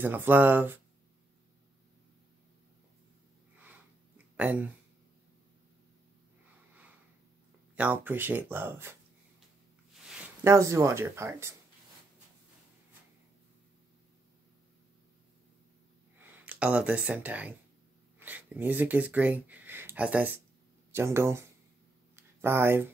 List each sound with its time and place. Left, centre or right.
0.0 s speech: centre
3.5 s sniff: centre
4.4 s speech: centre
7.7 s speech: centre
10.0 s speech: centre
16.2 s speech: centre
22.1 s a sound: centre